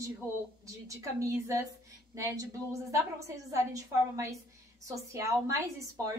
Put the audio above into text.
De roupa, de camisas, né, de blusas. Dá pra vocês usarem de forma mais social, mais esporte.